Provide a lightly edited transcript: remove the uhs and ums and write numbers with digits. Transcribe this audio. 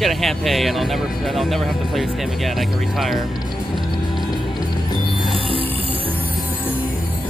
Get a hand pay, and I'll never have to play this game again. I can retire.